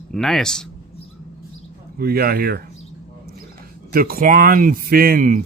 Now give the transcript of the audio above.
Nice. What we got here? Dequan Finn,